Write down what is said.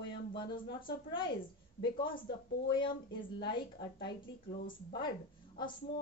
One is not surprised because the poem is like a tightly closed bud, a small.